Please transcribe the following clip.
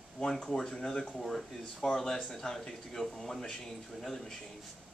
One core to another core is far less than the time it takes to go from one machine to another machine.